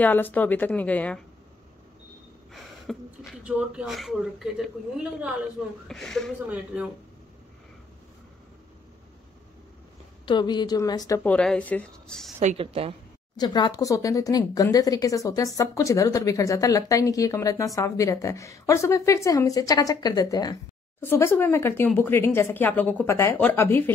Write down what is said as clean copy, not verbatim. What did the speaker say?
आलस तो अभी तक नहीं गए हैं। कितनी जोर की आंख खोल रखी है, तेरे को यूं ही लग रहा है आलस में, इधर भी समेट रही हूँ। तो अभी ये जो मेस्ड अप हो रहा है इसे सही करते हैं। जब रात को सोते हैं तो इतने गंदे तरीके से सोते हैं, सब कुछ इधर उधर बिखर जाता है, लगता ही नहीं कि ये कमरा इतना साफ भी रहता है। और सुबह फिर से हम इसे चकाचक कर देते हैं। तो सुबह सुबह मैं करती हूँ बुक रीडिंग, जैसा कि आप लोगों को पता है। और अभी।